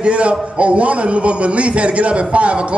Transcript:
Get up, or one of them at least had to get up at 5 o'clock.